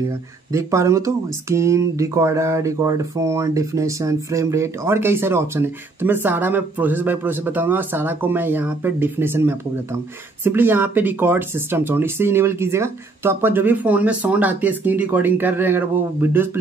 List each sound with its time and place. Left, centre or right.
0.5 s speech: centre